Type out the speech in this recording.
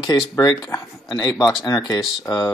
Case break, an 8-box inner case of